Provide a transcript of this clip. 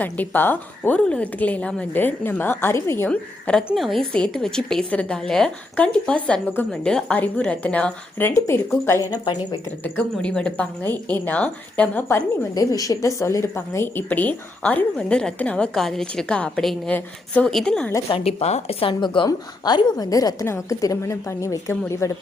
கண்டிப்பாக ஊர் உலகத்துக்குள்ள எல்லாம் வந்து நம்ம அறிவையும் ரத்னாவையும் சேர்த்து வச்சு பேசுகிறதால கண்டிப்பாக சண்முகம் வந்து அறிவு ரத்னா ரெண்டு பேருக்கும் கல்யாணம் பண்ணி வைக்கிறதுக்கு முடிவெடுப்பாங்க. ஏன்னா நம்ம பரணி வந்து விஷயத்த சொல்லியிருப்பாங்க, இப்படி அறிவு வந்து ரத்னாவை காதலிச்சிருக்கா அப்படின்னு. ஸோ இதனால கண்டிப்பாக சண்முகம் அறிவு வந்து ரத்னாவுக்கு திருமணம் பண்ணி வைக்க முடிவெடுப்பாங்க.